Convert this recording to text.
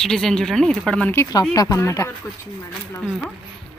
Design చూడండి, ఇది కూడా మనకి క్రాప్ టాప్ అనమాట. వర్క్ వచ్చింది మేడం బ్లౌజ్.